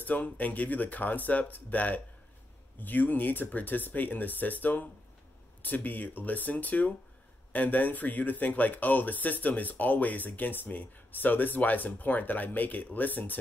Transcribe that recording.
And give you the concept that you need to participate in the system to be listened to, and then for you to think like, oh, the system is always against me, so this is why it's important that I make it listen to